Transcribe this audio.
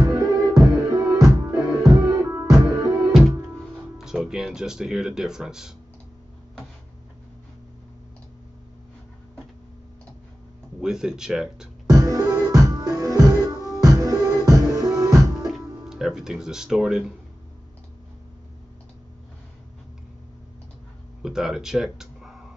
So again, just to hear the difference. With it checked, everything's distorted. Without it checked.